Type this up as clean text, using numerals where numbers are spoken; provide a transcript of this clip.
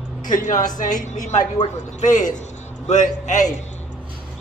Cause you know what I'm saying? He might be working with the feds, but hey,